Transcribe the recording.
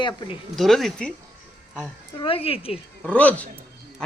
आपली. दररोज येते? रोज येते. रोज.